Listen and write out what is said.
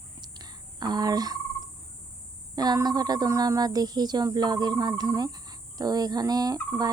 আর রান্নাঘরটা তোমরা আমরা দেখিয়েছি ব্লগের মাধ্যমে। তো এখানে।